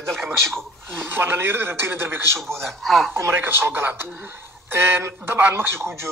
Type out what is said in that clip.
Dalka Mexico waa dhalinyaradii rabtay inay darbiga kasoo boodaan oo Maraykan soo galaan. Dabcan Mexico.